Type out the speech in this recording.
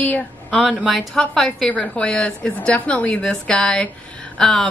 On my top 5 favorite Hoyas is definitely this guy.